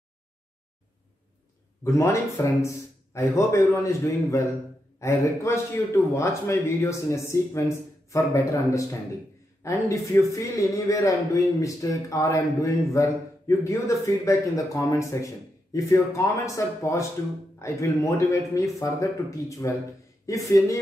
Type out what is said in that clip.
Good morning friends, I hope everyone is doing well. I request you to watch my videos in a sequence for better understanding. And if you feel anywhere I am doing mistake or I am doing well, you give the feedback in the comment section. If your comments are positive, it will motivate me further to teach well. If any